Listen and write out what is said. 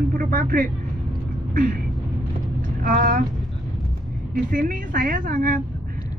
Buruh pabrik. Di sini saya sangat